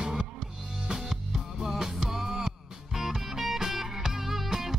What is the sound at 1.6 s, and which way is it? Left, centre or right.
Music, centre.